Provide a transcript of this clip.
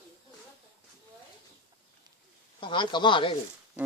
ทหารก็มาได้นี่